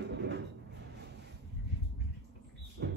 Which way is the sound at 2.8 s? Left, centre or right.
Right.